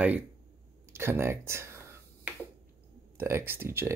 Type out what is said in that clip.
I connect the XDJ.